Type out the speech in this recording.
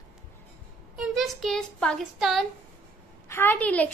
In this case, Pakistan had elections.